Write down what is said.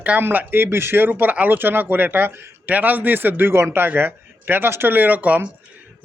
কামলা এই বিষয়ের উপর আলোচনা করে একটা স্ট্যাটাস দিয়েছে 2 ঘন্টা আগে। স্ট্যাটাসটা হলো এরকম।